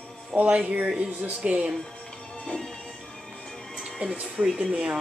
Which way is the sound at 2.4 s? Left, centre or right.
Centre.